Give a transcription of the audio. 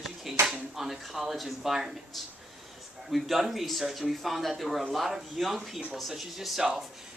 Education on a college environment. We've done research and we found that there were a lot of young people, such as yourself,